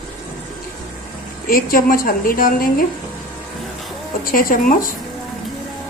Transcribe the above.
1 चम्मच हल्दी डाल देंगे और 6 चम्मच।